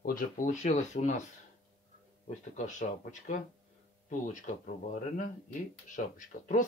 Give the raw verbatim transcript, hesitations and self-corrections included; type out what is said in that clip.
Отже, получилась у нас ось така шапочка, втулочка проварена і шапочка. Трос.